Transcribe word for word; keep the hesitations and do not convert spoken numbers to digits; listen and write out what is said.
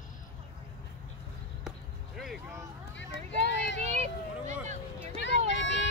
There you go. Here we go, A B. Here we go, A B.